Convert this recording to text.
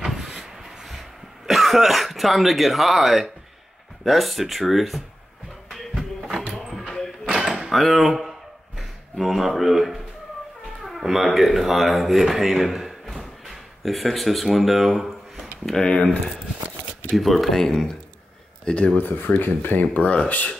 Time to get high. That's the truth. I know. No, not really. I'm not getting high. They painted. They fixed this window and people are painting. They did with a freaking paintbrush.